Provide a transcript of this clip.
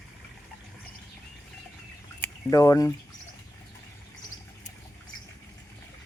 โดน